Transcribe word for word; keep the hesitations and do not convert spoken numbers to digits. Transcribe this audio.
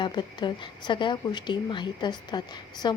बद्दल सगळ्या गोष्टी माहीत असतात. सम.